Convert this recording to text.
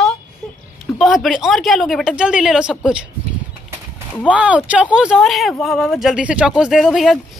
बहुत बढ़िया। और क्या लोगे बेटा, जल्दी ले लो सब कुछ। वाह चौकोज और है, वाह वाह वाह, जल्दी से चौकोज दे दो भैया।